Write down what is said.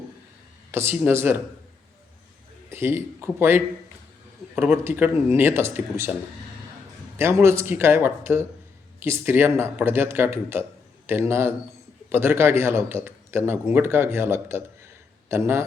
तशी नजर ही खूप वाईट प्रवृत्तीकडे नेत असते पुरुषांना. त्यामुळंच की काय वाटतं की स्त्रियांना पडद्यात का ठेवतात, त्यांना पदर का घ्यायला लावतात, त्यांना घुंघट का घ्यायला लागतात, त्यांना.